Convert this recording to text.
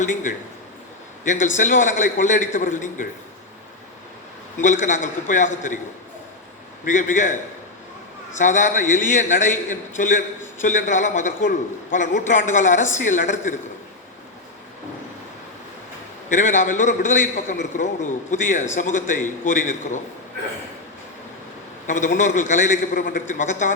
நீங்கள், எங்கள் செல்வ வளங்களை கொள்ளையடித்தவர்கள் நீங்கள், உங்களுக்கு நாங்கள் குப்பையாக தெரிகிறோம். மிக மிக சாதாரண எளிய நடை சொல் என்றாலும் அதற்குள் பல நூற்றாண்டுகால அரசியல் அடர்த்தி இருக்கிறது. எனவே நாம் எல்லோரும் விடுதலையின் பக்கம் இருக்கிறோம், ஒரு புதிய சமூகத்தை கோரி நிற்கிறோம். நமது முன்னோர்கள் கலை இலக்கிய பெருமன்றத்தின் மகத்தான